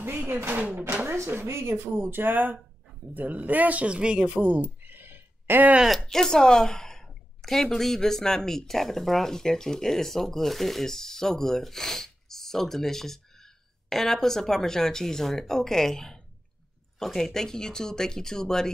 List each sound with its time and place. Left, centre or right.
0.3 s speech: right
1.1 s speech: right
5.9 s a woman's voice: centre